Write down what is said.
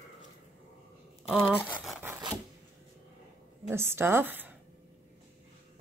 off this stuff.